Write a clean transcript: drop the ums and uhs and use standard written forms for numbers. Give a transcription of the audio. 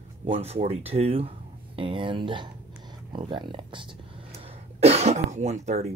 142, and what we got next? 131.